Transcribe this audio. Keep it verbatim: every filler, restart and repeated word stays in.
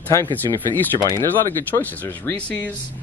Time consuming for the Easter Bunny. And there's a lot of good choices. There's Reese's.